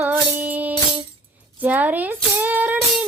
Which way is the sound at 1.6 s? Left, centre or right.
Right.